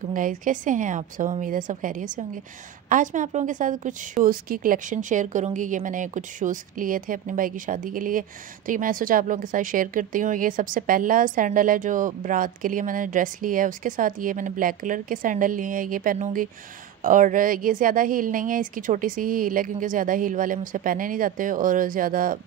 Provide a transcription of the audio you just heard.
Guys, कैसे हैं आप सब? उम्मीद है सब खैरियत से होंगे। आज मैं आप लोगों के साथ कुछ शूज़ की कलेक्शन शेयर करूंगी। ये मैंने कुछ शूज़ लिए थे अपने भाई की शादी के लिए, तो ये मैं सोचा आप लोगों के साथ शेयर करती हूँ। ये सबसे पहला सैंडल है जो बारात के लिए मैंने ड्रेस लिया है, उसके साथ ये मैंने ब्लैक कलर के सैंडल लिए हैं, ये पहनूंगी। और ये ज़्यादा हील नहीं है, इसकी छोटी सी ही हील है, क्योंकि ज़्यादा हील वाले मुझसे पहने नहीं जाते और ज़्यादा।